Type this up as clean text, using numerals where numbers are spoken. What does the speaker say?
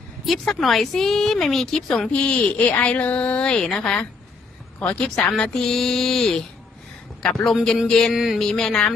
คลิปสักหน่อยสิไม่มีคลิปส่งพี่ AI เลยนะคะ ขอคลิป3 นาที กับลมเย็นๆ มีแม่น้ำ